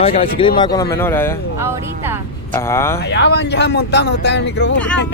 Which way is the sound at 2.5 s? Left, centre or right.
Centre.